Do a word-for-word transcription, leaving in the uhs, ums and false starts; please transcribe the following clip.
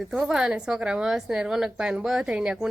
ધોવા અને છોકરા મસ્ત ને રોનકભાઈ ને બધા.